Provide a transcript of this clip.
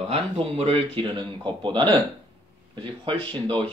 동물을 기르는 것보다는, 그지? 훨씬 더.